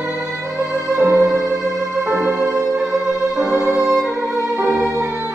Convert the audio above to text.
(no speech)